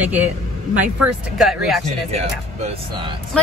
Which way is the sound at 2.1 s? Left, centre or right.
Centre.